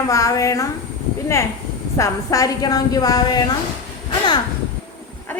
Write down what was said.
വാ വേണം. പിന്നെ സംസാരിക്കണമെങ്കിൽ വാ വേണം. ആണോ?